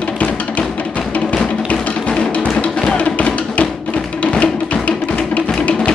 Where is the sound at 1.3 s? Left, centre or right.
Left.